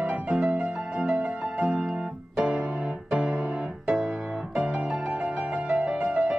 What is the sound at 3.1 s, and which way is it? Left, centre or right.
Music, centre.